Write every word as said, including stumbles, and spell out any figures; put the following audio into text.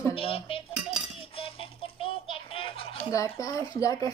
Gatas, gatas.